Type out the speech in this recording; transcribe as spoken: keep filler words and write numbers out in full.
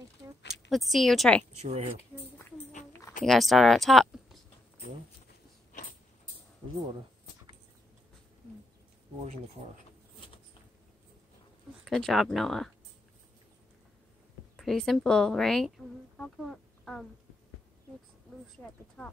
Let's see you try. Sure, right here. You gotta start at top. Yeah. Where's your water? The water's in the car. Good job, Noah. Pretty simple, right? Mm-hmm. How come um it's looser at the top?